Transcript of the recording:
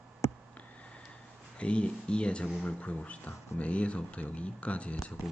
A, 2의 제곱을 구해봅시다. 그럼 A에서부터 여기 2까지의 제곱.